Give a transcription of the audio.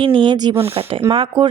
নিয়ে জীবন কাটায়। মা।